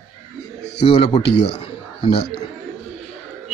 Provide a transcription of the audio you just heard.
ഇതുപോലെ പൊട്ടിക്കുക. അതിന്റെ.